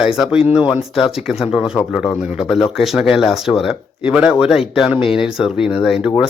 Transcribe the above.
Guys, അപ്പോൾ ഇന്ന് one star chicken centre എന്ന ഷോപ്പിലോട്ട് വന്നിട്ടുണ്ട്. അപ്പോൾ ലൊക്കേഷനൊക്കെ ഞാൻ ലാസ്റ്റ് പറയാം. ഇവിടെ ഒരു ഐറ്റാണ് മെയിനായിട്ട് സെർവ് ചെയ്യുന്നത്. അതിന്റെ കൂടെ.